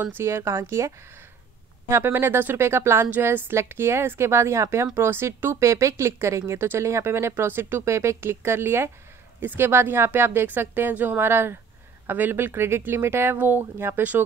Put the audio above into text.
कौन सी है, कहाँ की है। यहाँ पे मैंने 10 रुपये का प्लान जो है सिलेक्ट किया है। इसके बाद यहाँ पे हम प्रोसीड टू पे पे क्लिक करेंगे। तो चलिए यहाँ पे मैंने प्रोसीड टू पे पे क्लिक कर लिया है। इसके बाद यहाँ पे आप देख सकते हैं जो हमारा available credit limit है वो यहाँ पे शो।